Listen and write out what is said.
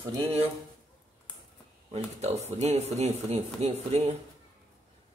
Furinho. Onde que tá o furinho? Furinho, furinho, furinho, furinho.